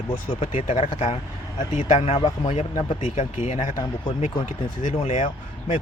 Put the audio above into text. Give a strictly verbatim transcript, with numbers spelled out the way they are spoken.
บทสวดพระเตตกรคาถาอตีตังนาวะขโมยนัปติกังเขอนาคตังบุคคลไม่ควรคิดถึงสิ่งที่ล่วงแล้วไม่